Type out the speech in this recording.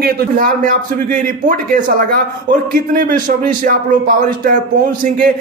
तो फिलहाल में आप सभी को ये रिपोर्ट कैसा लगा और कितने बेसब्री से आप लोग पावर स्टार पवन सिंह के।